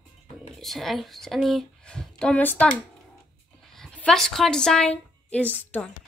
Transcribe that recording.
Any almost done. First car design is done.